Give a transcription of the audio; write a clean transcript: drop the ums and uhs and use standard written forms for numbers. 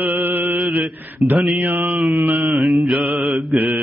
धनिया मैं जग।